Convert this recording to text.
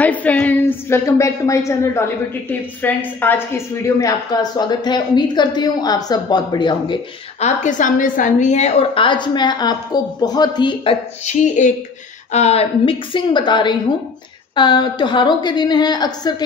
Hi friends, welcome back to my channel Dolly beauty tips. Friends, आज की इस video में आपका स्वागत है। उम्मीद करती हूँ आप सब बहुत बढ़िया होंगे। आपके सामने सानवी है और आज मैं आपको बहुत ही अच्छी एक मिक्सिंग बता रही हूँ। त्योहारों के दिन है, अक्सर।